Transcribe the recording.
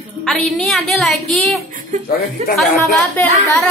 Hari ini ada lagi ke rumah Babe lebaran.